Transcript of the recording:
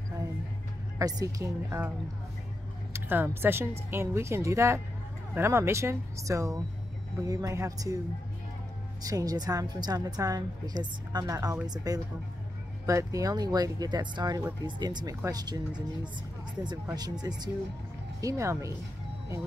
And are seeking sessions, and we can do that, but I'm on mission, so we might have to change the time from time to time because I'm not always available. But the only way to get that started with these intimate questions and these extensive questions is to email me, and